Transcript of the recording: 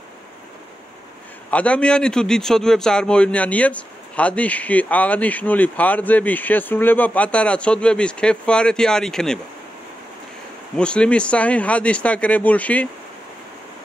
ადამიანი თუ დიდ ცოდვებს არ მოინანიებს, ჰადისში აღნიშნული ფარძების შესრულება პატარა ცოდვების ქეფარეთი არ იქნება. მუსლიმის საჰიჰ ჰადისთა კრებულში.